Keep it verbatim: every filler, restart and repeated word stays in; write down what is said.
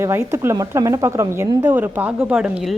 வயிற்றுக்குள்ளே மட்டும் நம்ம என்ன பார்க்குறோம்? எந்த ஒரு பாகுபாடும்.